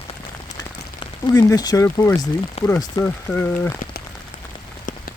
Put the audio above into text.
Bugün de Çerepovets'teyim. Burası da